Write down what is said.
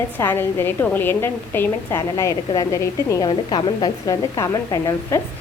சேனல்னு சொல்லிட்டு உங்களுக்கு எந்த என்டர்டெயின்மெண்ட் சேனலாக இருக்குதான்னு சொல்லிட்டு நீங்கள் வந்து கமெண்ட் பாக்ஸில் வந்து கமெண்ட் பண்ணுங்க ஃப்ரெண்ட்ஸ்.